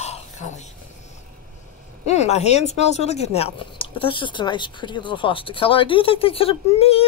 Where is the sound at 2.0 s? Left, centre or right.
Centre.